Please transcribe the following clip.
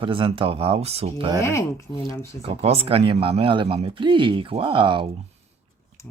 Prezentował, super. Pięknie nam się Kokoska nie mamy, ale mamy plik, wow.